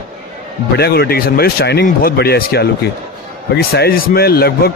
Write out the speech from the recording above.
बढ़िया क्वालिटी किसान भाई, शाइनिंग बहुत बढ़िया है इसकी आलू की। बाकी साइज इसमें लगभग